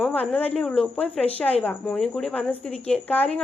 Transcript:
മോൻ വന്നതല്ലേ ഉള്ളൂ, പോയി ഫ്രഷ് ആയി വാ. മോനും കൂടി വന്ന സ്ഥിതിക്ക് കാര്യങ്ങൾ.